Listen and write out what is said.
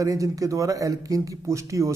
हैं जिनके द्वारा एल्कीन की पुष्टि हो।